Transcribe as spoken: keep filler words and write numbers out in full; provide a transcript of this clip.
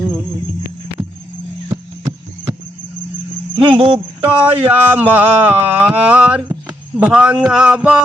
বুকটাই আমার ভাঙা।